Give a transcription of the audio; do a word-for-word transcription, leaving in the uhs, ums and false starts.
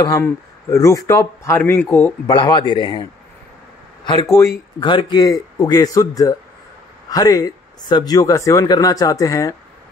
हम rooftop farming को बढ़ावा दे रहे हैं। हर कोई घर के उगे शुद्ध हरे सब्जियों का सेवन करना चाहते हैं।